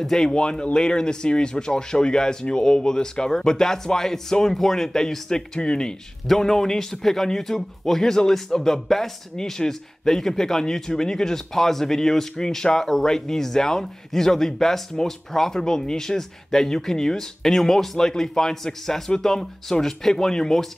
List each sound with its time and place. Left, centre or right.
0.0 s speech: centre
0.3 s speech: left
5.3 s speech: left
6.4 s speech: centre